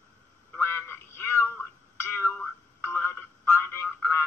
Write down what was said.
When you do blood binding magic.